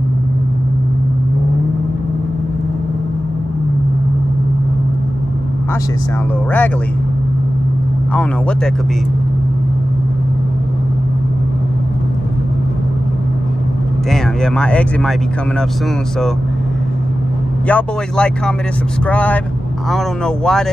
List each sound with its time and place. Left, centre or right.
8.1 s speech: centre
14.1 s speech: centre
17.6 s speech: centre